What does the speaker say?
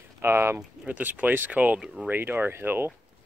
We're at this place called Radar Hill.